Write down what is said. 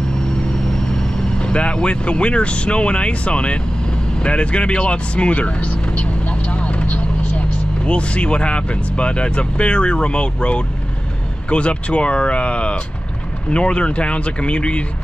That with the winter snow and ice on it, that it's going to be a lot smoother. We'll see what happens, but it's a very remote road. Goes up to our northern towns and community.